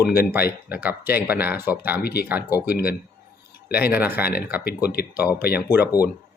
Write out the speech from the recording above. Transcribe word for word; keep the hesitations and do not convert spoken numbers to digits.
นเงินไปนะครับ แจ้งปัญหาสอบถามวิธีการขอคืนเงิน และให้ธนาคารเนี่ยนะครับเป็นคนติดต่อไปยังผู้รับโอน